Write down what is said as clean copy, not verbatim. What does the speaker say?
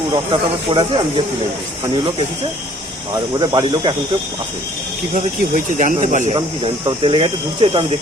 রক্তাক্ত পড়ে আছে, আমি গিয়ে তুলে এনেছি। স্থানীয় লোক এসেছে, আর ওদের বাড়ির লোক এখন কেউ আসেনি। কিভাবে কি হয়েছে জানতে পারলে? সেটা আমি কি জানি, তবে তেলে গাড়িতে ঢুকছে এটা আমি।